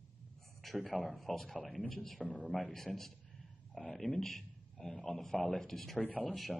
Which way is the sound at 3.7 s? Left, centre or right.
Centre.